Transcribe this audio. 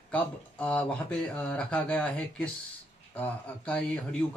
कब वहाँ पे रखा गया है, किस का ये हड्डियों।